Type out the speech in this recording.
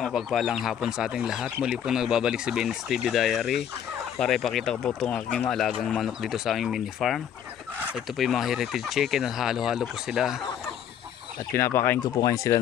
Mapagpalang hapon sa ating lahat. Muli po nagbabalik si Benny's TV Diary para ipakita ko po itong aking maalagang manok dito sa aming mini farm. Ito po yung mga heritage chicken at halo-halo po sila. At pinapakain ko po ngayon sila.